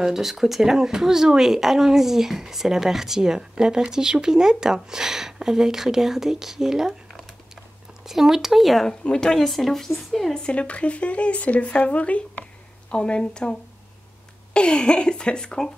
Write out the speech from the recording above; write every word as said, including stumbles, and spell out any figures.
De ce côté-là. Donc pour Zoé, allons-y. C'est la partie, euh, la partie choupinette. Avec, regardez qui est là. C'est Moutouille. Moutouille, c'est l'officiel, c'est le préféré, c'est le favori. En même temps. Ça se comprend.